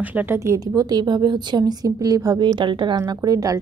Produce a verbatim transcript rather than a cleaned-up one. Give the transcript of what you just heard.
মশলাটা দিয়ে দিব। তো এইভাবে হচ্ছে আমি সিম্পলিভাবে এই ডালটা রান্না করে ডালটা।